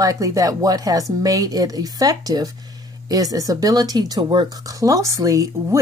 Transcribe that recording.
Likely that what has made it effective is its ability to work closely